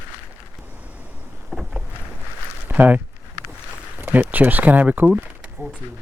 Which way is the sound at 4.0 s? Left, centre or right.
Right.